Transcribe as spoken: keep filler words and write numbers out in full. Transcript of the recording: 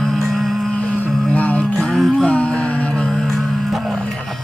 Like confetti.